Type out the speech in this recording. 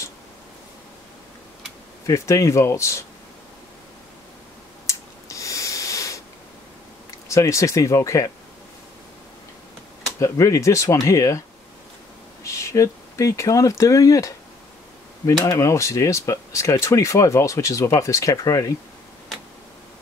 15 volts. It's only a 16 volt cap. But really this one here should be kind of doing it. I mean, that one obviously is, but let's go 25 volts, which is above this cap rating.